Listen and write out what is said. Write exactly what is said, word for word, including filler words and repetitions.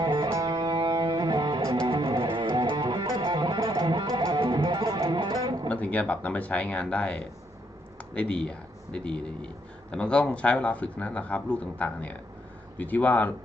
มันถึงจะแบบนำไปใช้งานได้ ได้ดีอะได้ดีได้ดี แต่มันก็ต้องใช้เวลาฝึกนั้นนะครับ ลูกต่างๆ เนี่ย อยู่ที่ว่า